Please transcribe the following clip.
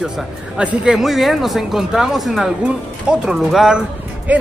Así que muy bien, nos encontramos en algún otro lugar.